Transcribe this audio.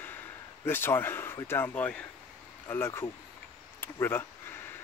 This time we're down by a local river.